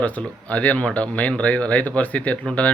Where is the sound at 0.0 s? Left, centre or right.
Left.